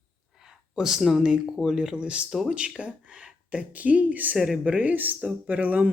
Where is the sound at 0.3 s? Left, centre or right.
Centre.